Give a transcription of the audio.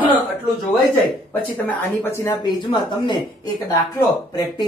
આટલું જોવાઈ જાય પછી તમે આની પછીના પેજમાં તમને એક દાખલો પ્રેક્ટિસ.